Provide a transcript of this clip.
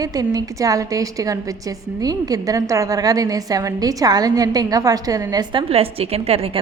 తిన్నీకి చాలా టేస్టీగా అనిపించేసింది. ఇంక ఇద్దరం త్వర త్వరగా తినేసామండి. ఛాలెంజ్ అంటే ఇంకా ఫాస్ట్గా తినేస్తాం, plus chicken curry.